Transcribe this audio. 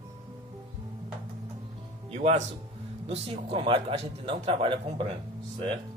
E o azul. No círculo cromático a gente não trabalha com branco, certo?